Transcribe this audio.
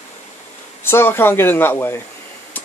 So I can't get in that way.